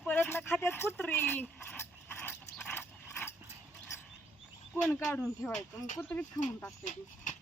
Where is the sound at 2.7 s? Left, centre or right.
Left.